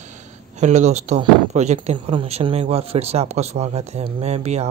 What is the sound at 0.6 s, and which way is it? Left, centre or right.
Speech, right.